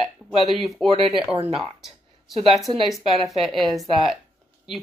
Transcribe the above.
whether you've ordered it or not. So that's a nice benefit, is that you